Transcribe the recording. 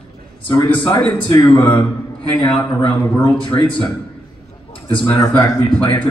So we decided to hang out around the World Trade Center. As a matter of fact, we planted